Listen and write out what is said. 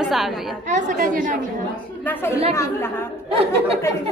Sabi. Ah, sa kanya na ang lahat. Nasa iyo na ang lahat.